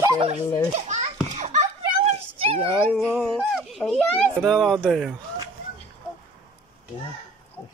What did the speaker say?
Jajmo. Rade.